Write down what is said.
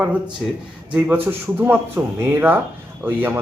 হচ্ছে যে এই বছর শুধুমাত্র মেয়েরা ওই আমাদের।